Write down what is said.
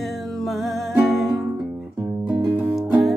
Mine.